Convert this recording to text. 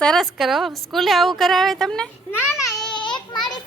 સરસ કરો. સ્કૂલે આવું કરાવે તમને? ના ના, એ એક મારી.